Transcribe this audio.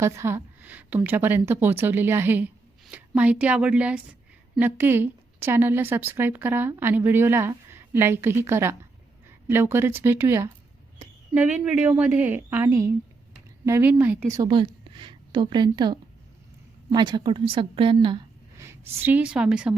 कथा तुमच्यापर्यंत पोहोचवलेली आहे. माहिती आवडल्यास नक्की चॅनलला सबस्क्राईब करा आणि व्हिडिओला लाईकही करा. लवकरच भेटूया नवीन व्हिडिओमध्ये आणि नवीन माहितीसोबत. तोपर्यंत माझ्याकडून सगळ्यांना श्री स्वामी समर्थ.